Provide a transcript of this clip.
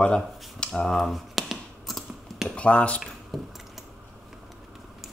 The clasp.